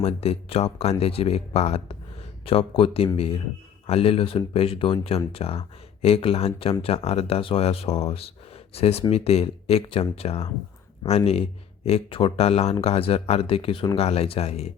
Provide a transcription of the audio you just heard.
मध्ये चॉप कांद्याची एक पात, चॉप कोथिंबीर, आले लसूण पेस्ट 2 चमचा, एक लहान चमचा अर्धा soya sauce, sesame तेल 1 चमचा आणि एक छोटा लहान गाजर अर्धे किसून घालायचे आहे.